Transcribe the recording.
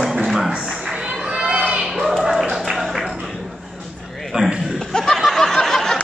Called Mass. Thank you.